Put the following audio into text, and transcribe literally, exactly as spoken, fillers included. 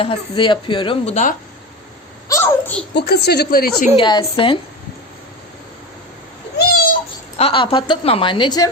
Daha size yapıyorum. Bu da bu kız çocukları için gelsin. Aa, patlatmam anneciğim.